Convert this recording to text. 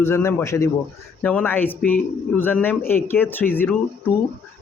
User name বসে দিব। যেমন ISP user name AK302।